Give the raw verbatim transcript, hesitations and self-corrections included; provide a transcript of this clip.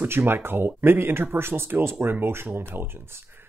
What you might call maybe interpersonal skills or emotional intelligence.